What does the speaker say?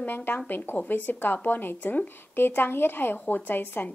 မႅင်းတၢင်းပဵၼ်ၶူဝ်ႇဝိတ်ႉ 19 ပေႃးၼႆၸိုင် တေၸၢင်ႈႁဵတ်းႁႂ်ႈႁူဝ်ၸႂ်သၼ်ႇ